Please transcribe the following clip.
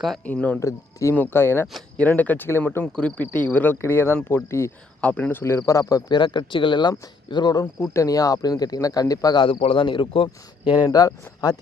இன்னொன்று திமுக என இரண்டு கட்சிகளை மட்டும் குறிப்பிட்டு இவர்களுக்கிடையே தான் போட்டி அப்படின்னு சொல்லியிருப்பார். அப்போ பிற கட்சிகள் எல்லாம் இவர்களுடன் கூட்டணியா அப்படின்னு கேட்டிங்கன்னா கண்டிப்பாக அது போல தான் இருக்கும். ஏனென்றால்